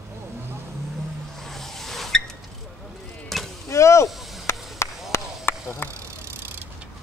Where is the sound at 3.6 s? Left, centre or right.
Left.